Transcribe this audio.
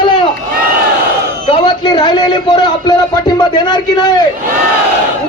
गावातली राहिलेली पोरं आपल्याला पाठिंबा देणार की नाही?